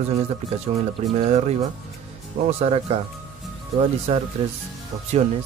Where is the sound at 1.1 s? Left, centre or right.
Right.